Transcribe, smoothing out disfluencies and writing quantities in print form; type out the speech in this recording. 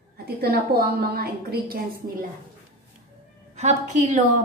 At ito na po ang mga ingredients nila. Half kilo.